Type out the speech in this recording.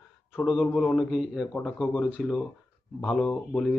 ছোট দল বলে অনেকেই কটাক্ষ করেছিল, ভালো বোলিং।